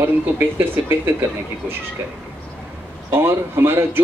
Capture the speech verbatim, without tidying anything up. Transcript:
और उनको बेहतर से बेहतर करने की कोशिश करेंगे। और हमारा जो।